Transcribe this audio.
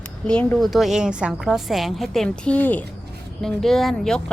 เลี้ยงดูตัวเองสังเคราะห์แสงให้เต็มที่1 เดือนยก